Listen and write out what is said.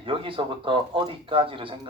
여기서부터 어디까지를 생각.